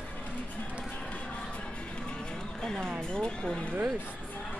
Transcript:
Panalo, Converse.